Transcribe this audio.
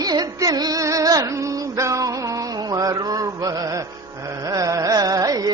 அந்தம் அருள்வாயே.